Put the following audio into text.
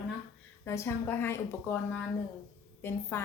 นะแล้วช่างก็ให้อุปกรณ์มาหนึ่งเป็นไฟ